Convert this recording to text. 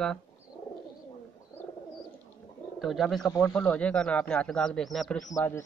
तो जब इसका पोर्ट फुल हो जाएगा ना, आपने हाथ लगा के देखना है। फिर उसके बाद।